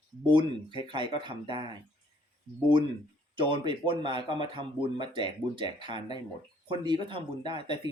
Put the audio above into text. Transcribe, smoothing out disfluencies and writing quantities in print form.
บุญใครๆก็ทำได้ บุญโจรไปปล้นมาก็มาทำบุญมาแจกบุญแจกทานได้หมด คนดีก็ทำบุญได้แต่สิ่ง